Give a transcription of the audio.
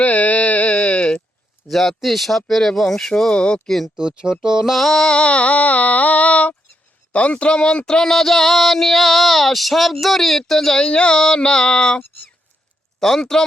রে। জাতি সাপের বংশ কিন্তু ছোট না, তন্ত্র মন্ত্র না জানিয়া সাপ ধরিতে যাইও না। তন্ত্র।